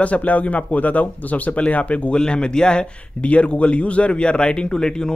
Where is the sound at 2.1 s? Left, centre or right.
Left.